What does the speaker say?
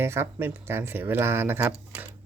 ครับไม่เป็นการเสียเวลานะครับ